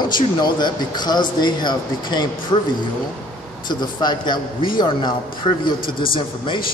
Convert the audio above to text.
Don't you know that because they have become privy to the fact that we are now privy to this information,